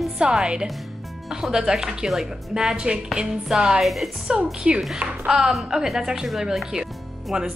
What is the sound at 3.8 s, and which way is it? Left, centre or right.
Speech, centre.